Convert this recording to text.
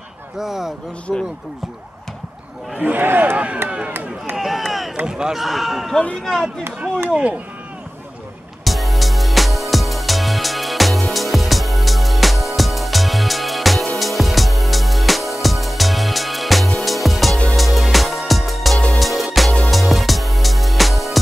Tak, on górą pójdzie. Odważnie. Kolina, ty chuju!